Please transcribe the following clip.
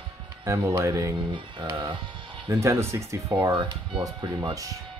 Emulating Nintendo 64 was pretty much